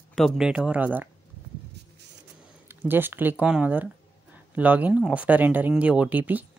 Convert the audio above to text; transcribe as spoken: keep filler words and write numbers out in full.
To update our Aadhaar. Just click on Aadhaar login after entering the O T P.